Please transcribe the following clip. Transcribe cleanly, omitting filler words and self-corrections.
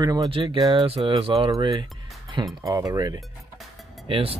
Pretty much it, guys. It's already.